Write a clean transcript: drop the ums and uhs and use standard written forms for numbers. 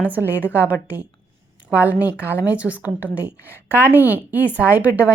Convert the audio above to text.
మనసు లేదు కాబట్టి వాళ్ళని కాలమే చూసుకుంటుంది. కానీ ఈ సాయి బిడ్డ.